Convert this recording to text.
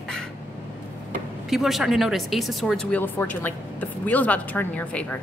People are starting to notice Ace of Swords, Wheel of Fortune, like the wheel is about to turn in your favor.